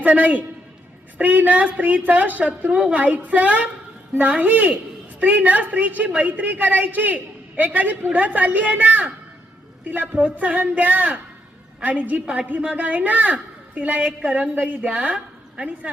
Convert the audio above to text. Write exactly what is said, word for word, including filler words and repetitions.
नाही. स्त्रीनं स्त्रीचं शत्रू व्हायचं नाही. स्त्रीनं स्त्रीची मैत्री करायची. एखादी पुढं चालली आहे ना, तिला प्रोत्साहन द्या आणि जी पाठीमाग आहे ना, तिला एक करंगळी द्या आणि.